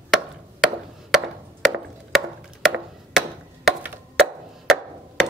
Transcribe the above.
(no speech)